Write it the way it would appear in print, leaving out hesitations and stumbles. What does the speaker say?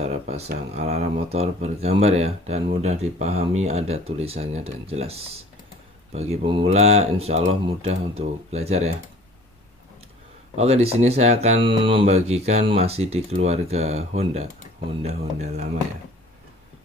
Cara pasang alarm motor bergambar ya, dan mudah dipahami, ada tulisannya dan jelas. Bagi pemula insya Allah mudah untuk belajar ya. Oke, di sini saya akan membagikan masih di keluarga Honda lama ya.